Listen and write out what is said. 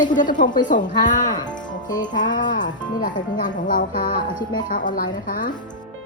ให้คุณนัทพงศ์ไปส่งค่ะ โอเคค่ะ นี่แหละค่ะคืองานของเราค่ะ อาชีพแม่ค้าออนไลน์นะคะ